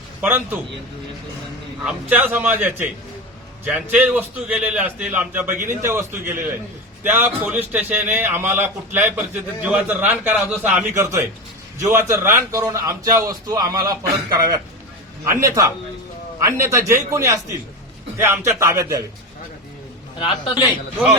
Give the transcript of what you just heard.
परंतु आमच्या समाजाचे ज्यांचे वस्तू गेलेले असतील, आमच्या भगिनींच्या वस्तू गेलेल्या आहेत, त्या पोलीस स्टेशनने आम्हाला कुठल्याही परिस्थितीत जीवाचं रान करा, जसं आम्ही करतोय, जीवाचं रान करून आमच्या वस्तू आम्हाला परत कराव्यात. अन्यथा जे कोणी असतील ते आमच्या ताब्यात द्यावे. आणि आता नाही.